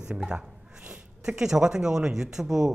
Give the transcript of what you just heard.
있습니다. 특히 저 같은 경우는 유튜브